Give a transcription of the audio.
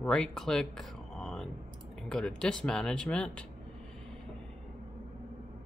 Right click on and go to disk management.